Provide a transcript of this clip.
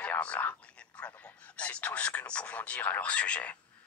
C'est tout ce que nous pouvons dire à leur sujet.